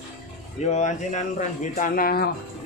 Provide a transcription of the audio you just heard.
Yo ancenan ora duwe tanah.